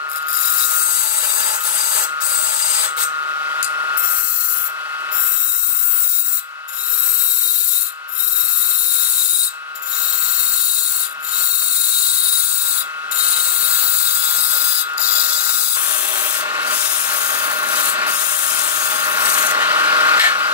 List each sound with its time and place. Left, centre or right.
0.2 s wood: centre
13.5 s a sound: right
15.0 s rub: right